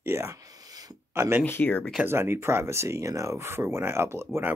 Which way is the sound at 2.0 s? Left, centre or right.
Right.